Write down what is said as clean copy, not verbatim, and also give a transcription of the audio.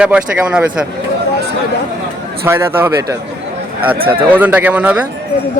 বয়সটা কেমন হবে স্যার? 6 দাঁত হবে এটা। আচ্ছা আচ্ছা, ওজনটা কেমন হবে?